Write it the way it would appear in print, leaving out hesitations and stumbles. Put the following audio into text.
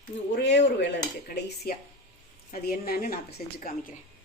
இன்னும் ஒரே ஒரு வேலை இருக்குது கடைசியாக, அது என்னன்னு நான் இப்போ செஞ்சு காமிக்கிறேன்.